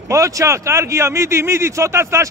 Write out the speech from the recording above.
ოჩახ, კარგია, მიდი, მიდი, ცოტაც.